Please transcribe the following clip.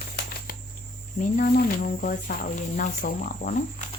မင်းနာနိုနိဟွန်ကိုစာအုပ်ရဲ့နောက်ဆုံးမှာပေါ့နော်။